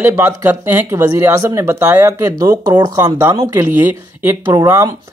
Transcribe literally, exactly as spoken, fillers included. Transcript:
बात करते हैं कि वज़ीर आज़म ने बताया कि दो करोड़ ख़ानदानों के लिए एक प्रोग्राम।